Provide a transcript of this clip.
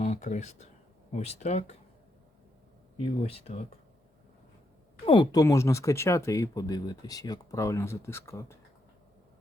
Накрест. Ось так. І ось так. Ну, то можна скачати і подивитись, як правильно затискати.